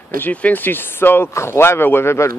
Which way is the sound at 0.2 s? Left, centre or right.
Left.